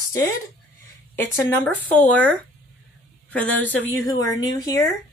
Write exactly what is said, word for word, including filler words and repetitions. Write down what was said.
It's a number four for those of you who are new here.